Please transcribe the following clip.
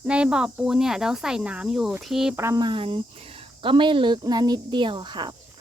ในบ่อปูนเนี่ยเราใส่น้ำอยู่ที่ประมาณ ก็ไม่ลึกนะนิดเดียวค่ะ